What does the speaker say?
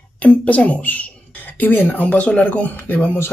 Empecemos. Y bien, a un vaso largo le vamos